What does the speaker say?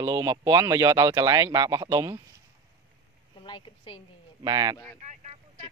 គីឡូ1000មកយកដល់កន្លែងបាទបោះដុំ តម្លៃគិតផ្សេងទៀត បាទ។